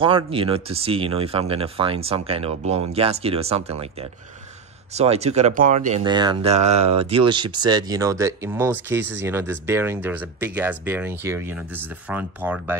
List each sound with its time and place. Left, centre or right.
0.0 s speech: centre